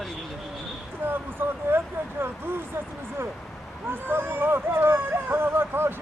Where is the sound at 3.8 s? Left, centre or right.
Right.